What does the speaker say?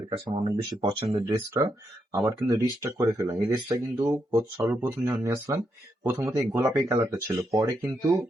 কাছে আমার অনেক বেশি পছন্দের ড্রেসটা আবার কিন্তু রিস্টক করে ফেললাম। এই ড্রেসটা কিন্তু সর্বপ্রথম যখন নিয়ে আসলাম, প্রথমত এই গোলাপি কালারটা ছিল, পরে কিন্তু।